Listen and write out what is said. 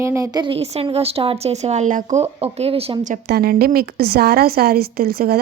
నేనైతే రీసెంట్గా స్టార్ట్ చేసే వాళ్ళకు ఒకే విషయం చెప్తానండి. మీకు జారా శారీస్ తెలుసు కదా.